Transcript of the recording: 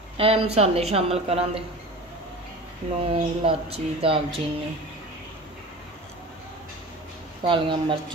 ایہہ مصالحے شامل کراں گے، لونگ، لاچی، دالچینی، کالیاں مرچاں۔